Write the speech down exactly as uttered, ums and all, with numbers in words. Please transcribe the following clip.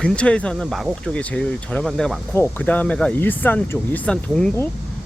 근처에서는 마곡 쪽이 제일 저렴한 데가 많고, 그 다음에가 일산 쪽, 일산 동구.